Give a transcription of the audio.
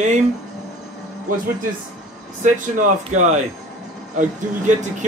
Game? What's with this Sechenov guy? Do we get to kill?